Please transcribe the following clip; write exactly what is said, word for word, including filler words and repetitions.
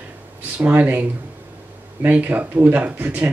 Smiling, makeup, all that pretend.